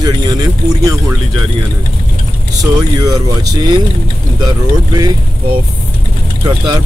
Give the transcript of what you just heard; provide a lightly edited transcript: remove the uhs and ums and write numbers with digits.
جیہڑیاں نیں پوریاں ہون لئی جا رہیاں نیں۔ So you are watching the roadway of Kartar.